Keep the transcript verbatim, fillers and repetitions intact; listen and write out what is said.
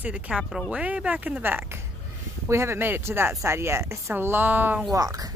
See the Capitol way back in the back. We haven't made it to that side yet. It's a long walk.